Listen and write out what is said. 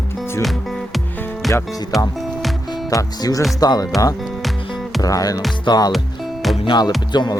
Кицюні. Як всі там? Так, всі вже встали, да? Правильно, встали. Обняли, поцьомали.